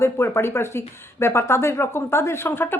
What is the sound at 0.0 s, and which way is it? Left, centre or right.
Speech, left.